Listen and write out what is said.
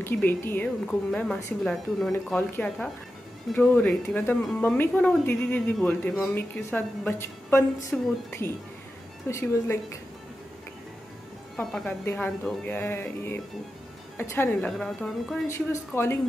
उनकी बेटी है, उनको मैं मासी बुलाती हूँ, उन्होंने कॉल किया था, रो रही थी। मतलब मम्मी को ना वो दीदी दीदी बोलती है, मम्मी के साथ बचपन से वो थी, तो she was like पापा का देहांत हो गया है, ये वो अच्छा नहीं लग रहा था उनको। And she was calling.